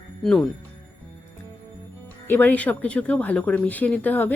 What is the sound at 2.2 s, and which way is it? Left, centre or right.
Speech, left.